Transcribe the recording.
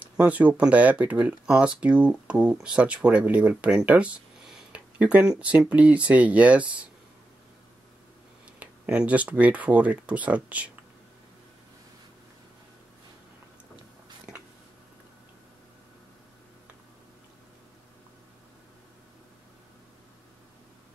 Once you open the app, it will ask you to search for available printers. You can simply say yes and just wait for it to search.